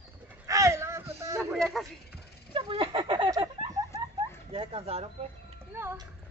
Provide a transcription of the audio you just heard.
¡Ay, la va a explotar! Ya voy a casi. Ya voy. ¿Ya se cansaron, pues? No.